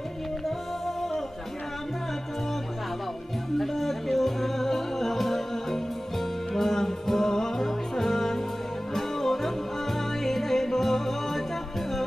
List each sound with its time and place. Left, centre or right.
3.5 s music: centre